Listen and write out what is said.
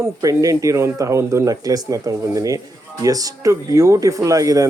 Pendant ಇರುವಂತಹ ಒಂದು ನೆಕ್ಲೆಸ್ನ ತಗೊಬಂದಿನಿ. ಎಷ್ಟು ಬ್ಯೂಟಿಫುಲ್ ಆಗಿದೆ.